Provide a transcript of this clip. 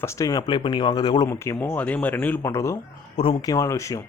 First time apply பண்ணி வாங்குறது எவ்வளோ முக்கியமோ அதே மாதிரி ரெனியூவல் பண்ணுறதும் ஒரு முக்கியமான விஷயம்.